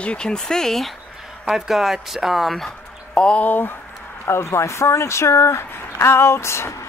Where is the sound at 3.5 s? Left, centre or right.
Left.